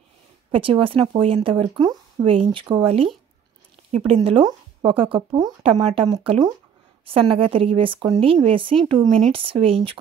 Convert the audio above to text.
పచ్చివాసన పోయేంత వరకు వేయించుకోవాలి. ఇప్పుడు ఇందులో 1 కప్పు టమాటా ముక్కలు సన్నగా తిరిగి వేసుకోండి. వేసి 2 మినిట్స్ వేయించుకోవాలి.